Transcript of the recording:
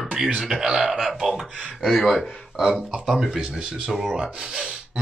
Abusing the hell out of that bog. Anyway, I've done my business. It's all right.